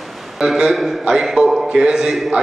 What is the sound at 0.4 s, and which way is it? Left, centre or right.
A man's voice, centre.